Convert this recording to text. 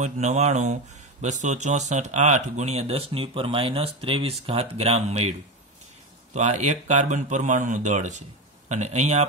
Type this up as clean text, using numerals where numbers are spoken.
99264 8 ગુણ્યા 10ની ઉપર -23 ઘાત ગ્રામ મળ્યું. તો આ એક કાર્બન પરમાણુનું દળ છે અને અહીંયા.